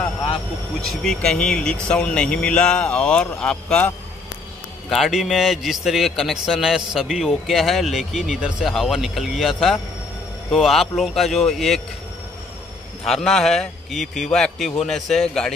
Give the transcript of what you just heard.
आपको कुछ भी कहीं लीक साउंड नहीं मिला और आपका गाड़ी में जिस तरह के कनेक्शन है सभी ओके है, लेकिन इधर से हवा निकल गया था। तो आप लोगों का जो एक धारणा है कि फीवा एक्टिव होने से गाड़ी।